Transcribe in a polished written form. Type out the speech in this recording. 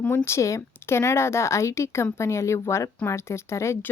ಮುಂಚೆ ಕೆನಡಾದ IT ಕಂಪನಿಯಲ್ಲಿ ವರ್ಕ್ ಮಾಡ್ತಿರ್ತಾರೆ.